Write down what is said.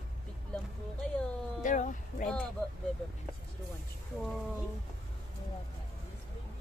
Pick lang po kayo. There, oh, red. How about Bebe Princess? You want Wow. You want like this, baby?